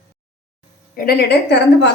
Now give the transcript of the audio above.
இடையில இடையில திறந்து பார்த்து.